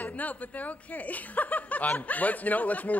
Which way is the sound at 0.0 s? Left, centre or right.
Left.